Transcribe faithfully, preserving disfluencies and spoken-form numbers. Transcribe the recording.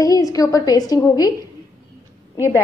ही इसके ऊपर पेस्टिंग होगी ये।